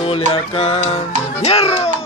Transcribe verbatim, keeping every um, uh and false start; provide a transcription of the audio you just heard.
Culiacán. ¡Hierro!